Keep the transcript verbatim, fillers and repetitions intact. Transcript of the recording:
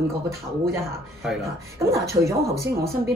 個個頭啫嚇。係啦。嚇，咁但係除咗頭先我身邊。